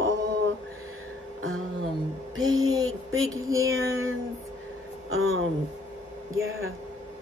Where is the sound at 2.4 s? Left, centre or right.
Centre.